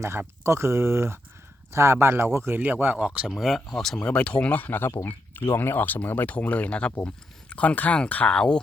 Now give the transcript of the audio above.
นะครับ ก็คือ ถ้าบ้านเราก็คือเรียกว่าออกเสมอใบธงเนาะนะครับผมรวงเนี่ยออกเสมอใบธงเลยนะครับผมค่อนข้างขาว